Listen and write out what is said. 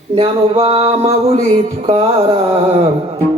Dnyanoba Mauli Tukaram.